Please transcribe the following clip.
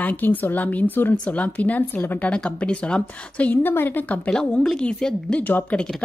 Banking சொல்லலாம், insurance சொல்லலாம், finance ரெலவெண்ட்டான company சொல்லலாம். ஸோ இந்த மாதிரியான கம்பெனிலாம் உங்களுக்கு ஈஸியாக வந்து ஜாப் கிடைக்கிறதுக்கு.